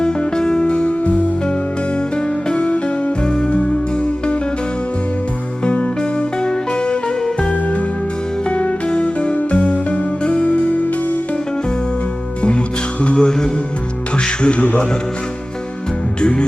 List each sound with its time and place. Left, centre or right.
0.0 s music: left
2.6 s music: left
3.2 s music: left
5.6 s music: left
6.0 s music: left
8.4 s music: left
12.4 s music: left
16.2 s music: left